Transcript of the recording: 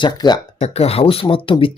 చక్కగా చక్కగా హౌస్ మొత్తం విత్.